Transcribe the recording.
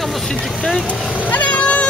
Allemaal zitten kijken. Hallo!